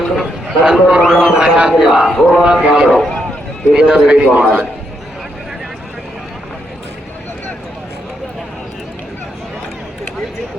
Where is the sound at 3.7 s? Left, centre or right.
Centre.